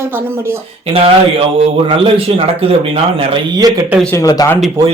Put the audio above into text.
பண்ண முடியும். ஏன்னா ஒரு நல்ல விஷயம் நடக்குது அப்படின்னா நிறைய கெட்ட விஷயங்களை தாண்டி போய்.